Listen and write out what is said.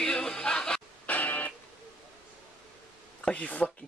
Are you fucking